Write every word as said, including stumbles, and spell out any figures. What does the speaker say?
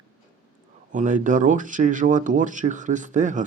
О найдорожчий і животворчий Христе.